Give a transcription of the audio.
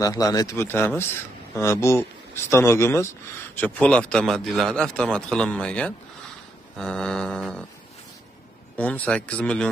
Narxlarni aytib o'tamiz. Bu stanogimiz o'sha pol avtomat deyiladi, avtomat qilinmagan. 18 million.